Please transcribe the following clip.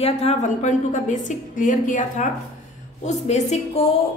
किया था, 1.2 का बेसिक क्लियर किया था। उस बेसिक को